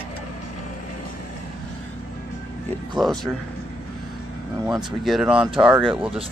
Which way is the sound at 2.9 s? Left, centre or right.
Centre.